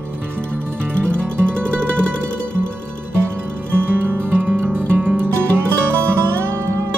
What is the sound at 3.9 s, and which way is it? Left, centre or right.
Music, right.